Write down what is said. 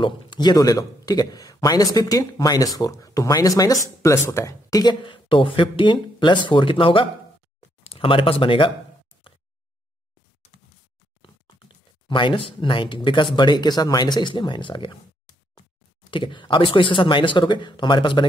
लो, ये दो ले लो, ठीक है, -15 -4, तो minus minus plus होता है, ठीक है। तो 15 प्लस 4 कितना होगा हमारे पास, बनेगा -19, because बड़े के साथ माइनस है इसलिए माइनस आ गया, ठीक है। अब इसको इसके साथ माइनस करोगे तो हमारे पास बनेगा।